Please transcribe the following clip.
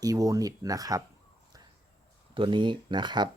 Evonit นะครับ ตัวนี้นะครับ